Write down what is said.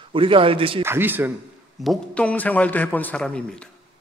우리가 알듯이 다윗은 목동 생활도 해본 사람입니다.